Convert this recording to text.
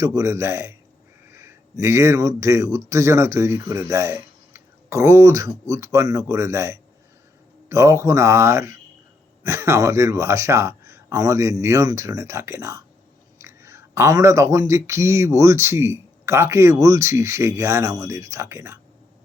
করে দেয়, নিজের মধ্যে উত্তেজনা তৈরি করে দেয়, ক্রোধ উৎপন্ন করে দেয়, তখন আর আমাদের ভাষা আমাদের নিয়ন্ত্রণে থাকে না। আমরা তখন যে কি বলছি, কাকে বলছি, সে জ্ঞান আমাদের থাকে না।